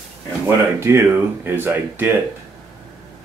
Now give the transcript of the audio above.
And what I do is I dip.